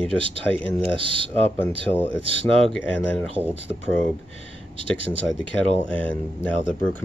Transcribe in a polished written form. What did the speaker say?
You just tighten this up until it's snug, and then it holds the probe, sticks inside the kettle, and now the